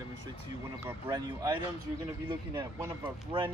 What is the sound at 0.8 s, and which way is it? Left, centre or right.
Speech, centre.